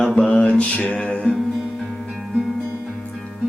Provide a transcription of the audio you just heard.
Fenerbahçe.